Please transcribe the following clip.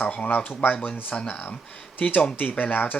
าของเราทุกใบบนสนามที่โจมตีไปแล้วจะ